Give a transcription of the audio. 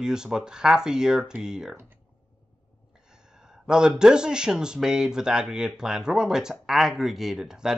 Use about half a year to a year. Now, the decisions made with aggregate plan, remember it's aggregated. That